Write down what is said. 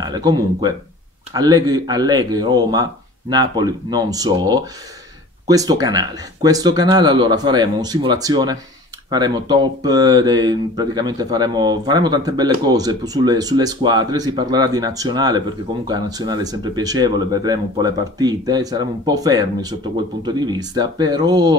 Comunque, Allegri, Allegri, Roma, Napoli, non so. Questo canale, allora faremo una simulazione, faremo top, praticamente faremo tante belle cose sulle squadre, si parlerà di nazionale perché comunque la nazionale è sempre piacevole, vedremo un po' le partite, saremo un po' fermi sotto quel punto di vista, però.